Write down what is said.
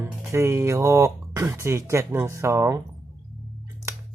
46 47 12.